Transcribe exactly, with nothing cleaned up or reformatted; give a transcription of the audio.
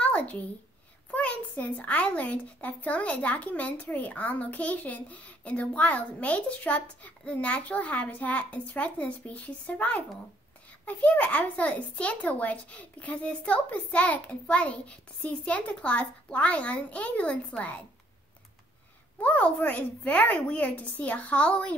Ecology. For instance, I learned that filming a documentary on location in the wild may disrupt the natural habitat and threaten the species' survival. My favorite episode is Santa Witch because it is so pathetic and funny to see Santa Claus lying on an ambulance sled. Moreover, it is very weird to see a Halloween